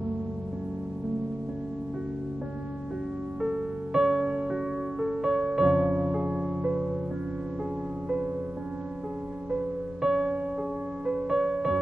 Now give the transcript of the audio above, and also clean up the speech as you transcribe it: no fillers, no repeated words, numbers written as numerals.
(no speech)